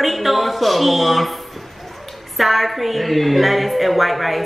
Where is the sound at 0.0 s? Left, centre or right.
Centre.